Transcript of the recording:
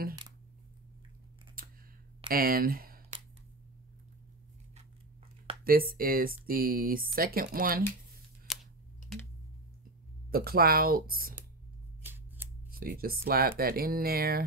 And this is the second one, the clouds. So you just slide that in there.